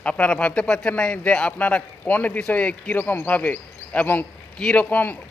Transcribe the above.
আপনারা ভাবতে পারছেন না যে আপনারা কোন বিষয়ে কীরকমভাবে এবং কীরকম।